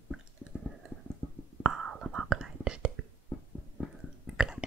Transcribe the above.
Allemaal kleine stipjes. Kleine.